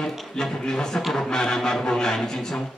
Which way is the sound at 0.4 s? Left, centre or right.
Centre.